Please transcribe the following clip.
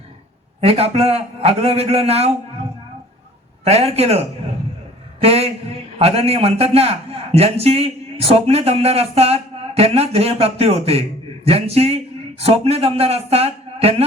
एक आपलं आगळं वेगळं नाव तयार केलं. ते आदरणीय म्हणतात ना, ज्यांची स्वप्ने दमदार असतात त्यांनाच ध्येयप्राप्ती होते, ज्यांची स्वप्ने दमदार असतात त्यांना.